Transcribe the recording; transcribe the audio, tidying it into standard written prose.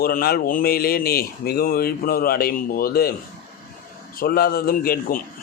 ஒரு நாள் உண்மையிலேயே நீ மிகவும் விழிப்புணர்வு அடையும் போது சொல்லாததும் கேட்கும்.